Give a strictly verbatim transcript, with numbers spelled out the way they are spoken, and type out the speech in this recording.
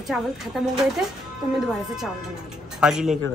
चावल खत्म हो गए थे तो मैं दोबारा से चावल बना रही हूँ। हाजी लेके।